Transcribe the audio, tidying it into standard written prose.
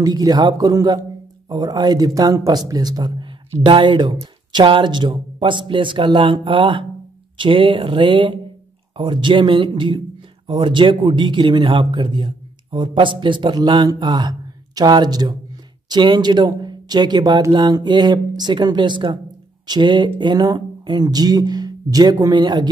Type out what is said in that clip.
D के लिए half करूंगा और आई दिप्तांग फर्स्ट प्लेस पर। Died, charged, first place का लांग आ, चे रे और जे में डी और जे को डी के लिए मैंने हाफ कर दिया और फर्स्ट प्लेस पर लांग आ। चार्ज्ड, चेंज्ड, चे के बाद लांग ए है सेकंड प्लेस का, चे N and जी, जे को मैंने।